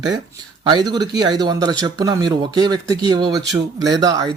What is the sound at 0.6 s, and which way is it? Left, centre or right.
A man's voice, centre.